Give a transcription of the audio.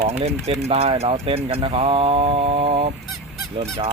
ของเล่นเต้นได้เราเต้นกันนะครับ เริ่มจาก